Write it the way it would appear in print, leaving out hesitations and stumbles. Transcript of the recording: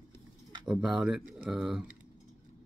about it.